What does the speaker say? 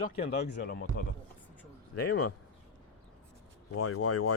Sıcakken daha güzel ama tadı. Kokusu çok güzel. Değil mi? Vay vay vay.